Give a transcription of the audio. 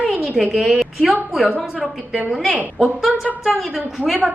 디자인이 되게 귀엽고 여성스럽기 때문에 어떤 착장이든 구애받지